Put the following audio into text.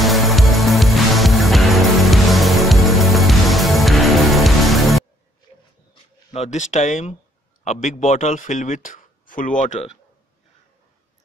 Now this time a big bottle filled with full water.